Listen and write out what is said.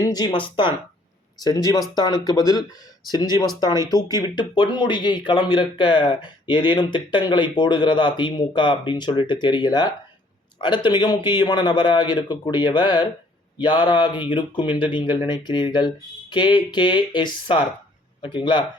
செஞ்சி மஸ்தான். செஞ்சி மஸ்தானுக்கு பதில் செஞ்சி மஸ்தானை தூக்கிவிட்டு பொன்முடியை களம் இறக்க ஏதேனும் திட்டங்களை போடுகிறதா திமுக அப்படின்னு சொல்லிட்டு தெரியல. அடுத்த மிக முக்கியமான நபராக இருக்கக்கூடியவர் யாராக இருக்கும் என்று நீங்கள் நினைக்கிறீர்கள்? KKSR. ஓகேங்களா?